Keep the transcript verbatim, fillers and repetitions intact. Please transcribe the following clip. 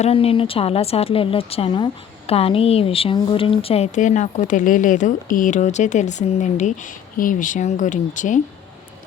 నేను చాలాసార్లు వెళ్ళొచ్చాను, కానీ ఈ విషయం గురించి అయితే నాకు తెలియలేదు. ఈరోజే తెలిసిందండి ఈ విషయం గురించి.